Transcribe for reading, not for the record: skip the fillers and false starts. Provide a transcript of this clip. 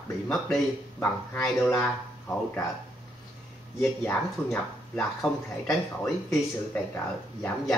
Bị mất đi bằng 2 đô la hỗ trợ. Việc giảm thu nhập là không thể tránh khỏi khi sự tài trợ giảm dần.